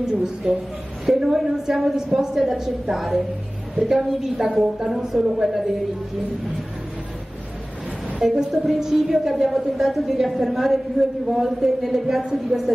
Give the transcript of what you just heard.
Ingiusto, che noi non siamo disposti ad accettare, perché ogni vita conta, non solo quella dei ricchi. È questo principio che abbiamo tentato di riaffermare più e più volte nelle piazze di questa